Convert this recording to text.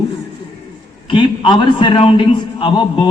Keep our surroundings, our